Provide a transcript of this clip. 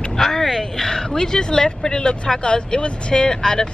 All right, we just left Pretty Little Tacos. It was 10 out of